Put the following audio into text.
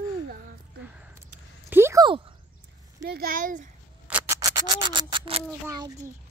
ठीक हो?